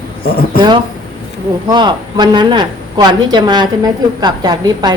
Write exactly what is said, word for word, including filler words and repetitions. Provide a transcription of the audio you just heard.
แล้วหลวงพ่อวันนั้นน่ะ ก่อนที่จะมาใช่ไหมที่กลับจากนี้ไป